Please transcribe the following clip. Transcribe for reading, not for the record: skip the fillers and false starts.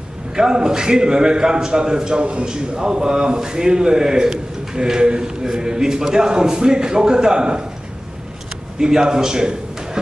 וכאן מתחיל באמת, כאן בשנת 1954, מתחיל להתפתח קונפליקט לא קטן עם יד ושם.